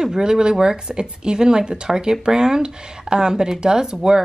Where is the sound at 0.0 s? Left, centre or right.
Centre.